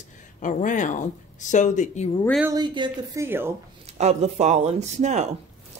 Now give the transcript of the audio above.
around so that you really get the feel of the fallen snow.